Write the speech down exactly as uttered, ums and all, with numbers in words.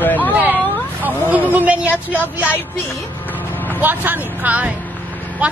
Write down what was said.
Oh. Mmeniachia V I P. Wacha nikae.